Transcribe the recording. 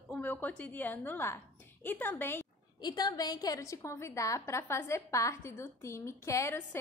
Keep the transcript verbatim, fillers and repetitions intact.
O meu cotidiano lá. E também, e também quero te convidar para fazer parte do time Quero Ser.